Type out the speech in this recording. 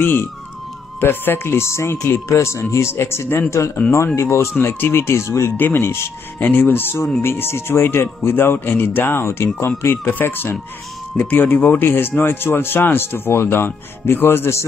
Be perfectly saintly person, his accidental non-devotional activities will diminish and he will soon be situated without any doubt in complete perfection. The pure devotee has no actual chance to fall down because the